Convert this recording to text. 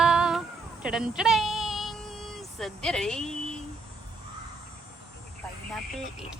Sadya ready. Pineapple idli.